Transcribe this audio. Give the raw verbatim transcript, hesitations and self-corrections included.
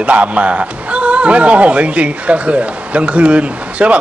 ตามมา ไม่โกหกเลยจริง กลางคืน ๆกลางคืนเชื่อป่ะ